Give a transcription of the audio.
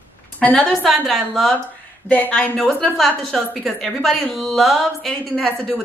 Another sign that I loved that I know is gonna fly off the shelves because everybody loves anything that has to do with